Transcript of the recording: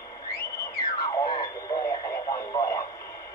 Боря, Харитон, Боря.